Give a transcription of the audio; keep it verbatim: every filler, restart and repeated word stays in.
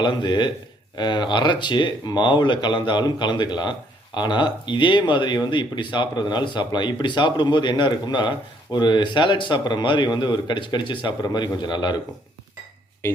கலந்து அரைச்சி மாவில் கலந்தாலும் கலந்துக்கலாம். ஆனால் இதே மாதிரி வந்து இப்படி சாப்பிட்றதுனால சாப்பிடலாம். இப்படி சாப்பிடும்போது என்ன இருக்கும்னா, ஒரு சேலட் சாப்பிட்ற மாதிரி வந்து ஒரு கடிச்சு கடிச்சு சாப்பிட்ற மாதிரி கொஞ்சம் நல்லாயிருக்கும்.